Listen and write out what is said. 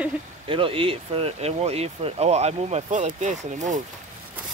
It'll eat for, it won't eat for, oh, I moved my foot like this and it moved.